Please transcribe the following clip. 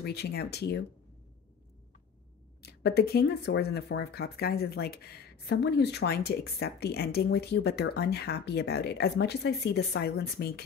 Reaching out to you. But the King of Swords and the Four of Cups, guys, is like someone who's trying to accept the ending with you, but they're unhappy about it. As much as I see the silence may